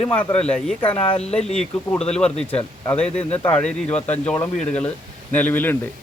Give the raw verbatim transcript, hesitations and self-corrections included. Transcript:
ഇത് മാത്രമല്ല, ഈ കനാലിലെ ലീക്ക് കൂടുതൽ വർദ്ധിച്ചാൽ, അതായത് ഇന്ന് താഴെ ഒരു ഇരുപത്തഞ്ചോളം വീടുകൾ നിലവിലുണ്ട്.